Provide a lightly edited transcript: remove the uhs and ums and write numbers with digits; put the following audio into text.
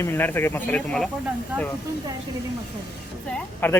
मिळणार सगळे मसाले तुम्हाला. प्रॉपर डंका कुटून तयार केलेले मसाले आहे. अर्धा.